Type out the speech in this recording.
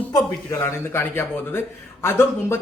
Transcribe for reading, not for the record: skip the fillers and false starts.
Super ബിറ്റുകളാണ് ഇന്ന് കാണിക്കാൻ പോകുന്നത്. അതും.